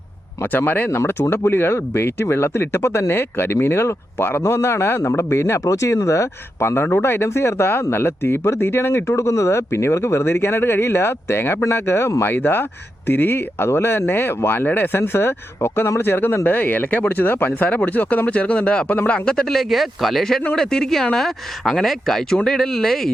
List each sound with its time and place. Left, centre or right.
0.4 s speech: left; by 23.1 s centre